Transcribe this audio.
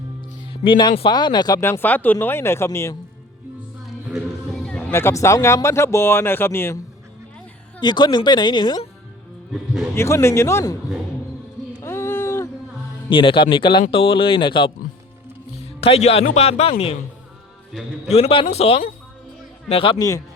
มีนางฟ้านะครับ นางฟ้าตัวน้อยนะครับนี่ นะครับสาวงามบ้านทบอนะครับนี่ อีกคนหนึ่งไปไหนเนี่ยฮะ อีกคนหนึ่งอยู่นู่น นี่นะครับนี่กำลังโตเลยนะครับ ใครอยู่อนุบาลบ้างนี่ อยู่อนุบาลทั้งสอง นะครับนี่